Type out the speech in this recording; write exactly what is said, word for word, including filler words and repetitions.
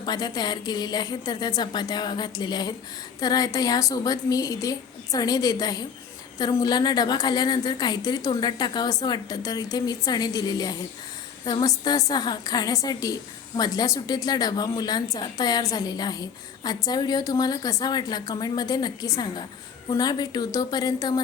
चपात्या तयार केलेल्या आहेत, तर त्या चपात्या घातलेल्या आहेत. तर आता ह्यासोबत मी इथे चणे देत आहे. तर मुलांना डबा खाल्ल्यानंतर काहीतरी तोंडात टाकावं असं वाटतं, तर इथे मी चणे दिलेले आहेत. तर मस्त असा हा खाण्यासाठी मधल्या सुट्टीतला डबा मुलांचा तयार झालेला आहे. आजचा व्हिडिओ तुम्हाला कसा वाटला कमेंटमध्ये नक्की सांगा. पुन्हा भेटू, तोपर्यंत.